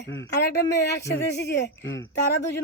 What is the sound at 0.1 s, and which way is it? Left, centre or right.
A woman's voice, left.